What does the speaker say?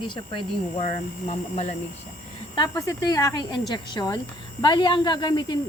Hindi siya pwedeng warm, malamig siya. Tapos ito yung aking injection. Bali, ang gagamitin,